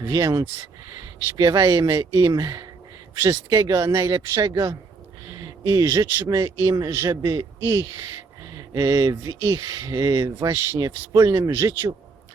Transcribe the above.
Więc śpiewajmy im wszystkiego najlepszego i życzmy im, żeby w ich właśnie wspólnym życiu.